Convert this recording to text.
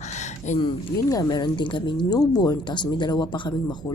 And yun nga, meron din kami newborn, tapos may dalawa pa kaming makulit.